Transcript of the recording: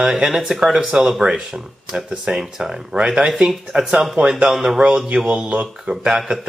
And it's a card of celebration at the same time, right? I think at some point down the road you will look back at